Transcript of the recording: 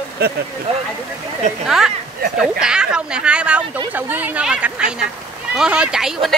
Đó, chủ cả không nè, hai ba ông chủ sầu riêng thôi mà cảnh này nè. Thôi thôi chạy bên đây.